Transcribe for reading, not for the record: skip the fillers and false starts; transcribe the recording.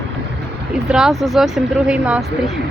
І зразу зовсім другий настрій.